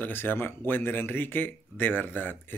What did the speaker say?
Que se llama Wender Enrique de verdad.